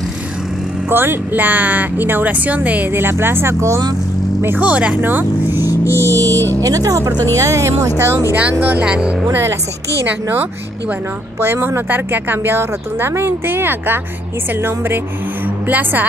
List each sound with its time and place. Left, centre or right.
0.8 s speech: right
4.6 s speech: centre
5.9 s a sound: right
6.6 s speech: right
8.4 s speech: centre
9.3 s speech: right
15.4 s music: right